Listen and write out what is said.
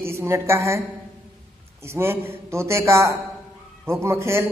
30 minute का है। इसमें तोते का हुक्म खेल।